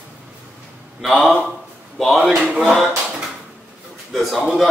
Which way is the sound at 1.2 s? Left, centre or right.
Centre.